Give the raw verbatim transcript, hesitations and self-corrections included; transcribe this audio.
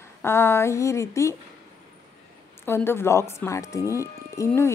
ಈ ರೀತಿ ಒಂದು ವ್ಲಾಗ್ಸ್ ಮಾಡ್ತೀನಿ. ಇನ್ನೂ.